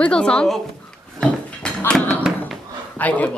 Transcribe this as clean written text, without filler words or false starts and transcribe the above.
Wiggles on. I give up.